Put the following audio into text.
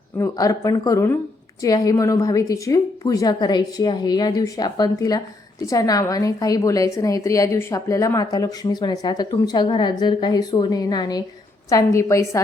अर्पण करून जे आहे मनोभावे तिची पूजा करायची आहे. या दिवशी आपण तिला तिच्या नावाने काही बोलायचं नाही, तर या दिवशी आपल्याला माता लक्ष्मीच म्हणायचं आहे. आता तुमच्या घरात जर काही सोने, नाणे, चांदी, पैसा.